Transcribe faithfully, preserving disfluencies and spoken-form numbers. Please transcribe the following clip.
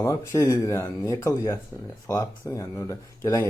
Bir şey değildir yani. Niye kalacaksın? Ya? Salak mısın yani orada gelen.